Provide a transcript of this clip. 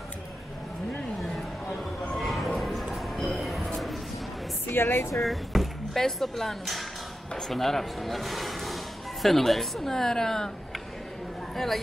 See you later. Μπες στο πλάνο. Στον αέρα, στον αέρα. Φαίνομαι, ρε. Στον αέρα. Έλα.